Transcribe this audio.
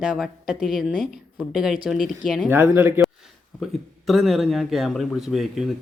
വട്ടത്തിലിരുന്ന് food കഴിച്ചുകൊണ്ടിരിക്കുകയാണ്. ഞാൻ ഇതിന്റെ ഇടയ്ക്ക് അപ്പോൾ ഇത്രയും നേരം ഞാൻ ക്യാമറയും പിടിച്ച് ബേക്കിൽ.